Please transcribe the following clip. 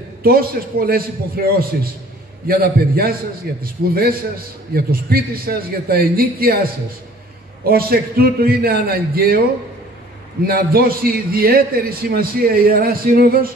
Τόσες πολλές υποχρεώσεις για τα παιδιά σας, για τις σπουδές σας, για το σπίτι σας, για τα ενοίκια σας. Ως εκ τούτου είναι αναγκαίο να δώσει ιδιαίτερη σημασία η Ιερά Σύνοδος.